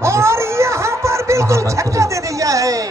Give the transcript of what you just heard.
और यहाँ पर बिल्कुल झटका दे दिया है।